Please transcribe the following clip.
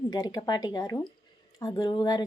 గరికపాటి గారు. ఆ గురువు గారు.